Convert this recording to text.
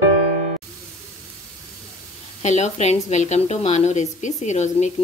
Hello friends, welcome to Manu recipes. ఈరోజు మీకు